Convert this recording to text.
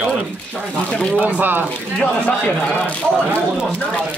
One pass. You got a second. Oh,